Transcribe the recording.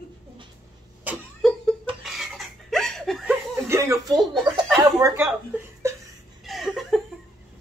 I'm getting a full ab workout.